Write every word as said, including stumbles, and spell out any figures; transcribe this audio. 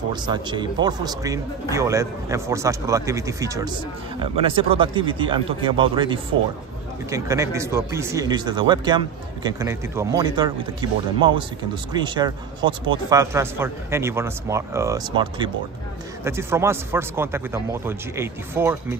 For such a powerful screen, P OLED, and for such productivity features. Uh, when I say productivity, I'm talking about Ready four. You can connect this to a P C and use it as a webcam. You can connect it to a monitor with a keyboard and mouse. You can do screen share, hotspot, file transfer, and even a smart, uh, smart clipboard. That's it from us. First contact with the Moto G eighty-four.